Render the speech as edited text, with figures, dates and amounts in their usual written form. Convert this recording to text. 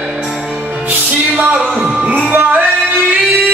しまう前に。